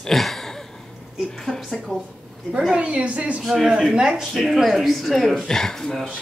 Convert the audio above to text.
Eclipsical. We're going to use these for the next eclipse too.